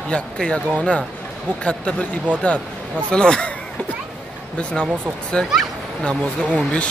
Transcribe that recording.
Yakka yagona bu katta bir ibodat. Masalan, biz namoz o'qisak, namozda 15.